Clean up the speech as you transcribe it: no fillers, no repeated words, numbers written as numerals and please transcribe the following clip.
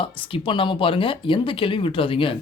Skip பண்ணாமல் பாருங்கள், எந்த கேள்வியும் விட்டுறாதீங்க.